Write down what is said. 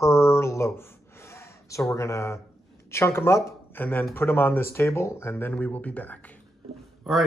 Per loaf. So we're gonna chunk them up and then put them on this table, and then we will be back. All right.